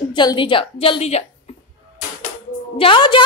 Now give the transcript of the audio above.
जल्दी जाओ, जल्दी जाओ, जाओ जाओ।